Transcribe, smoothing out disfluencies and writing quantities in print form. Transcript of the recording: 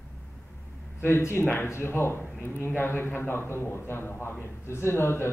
所以进来之后，您应该会看到跟我这样的画面，只是呢人。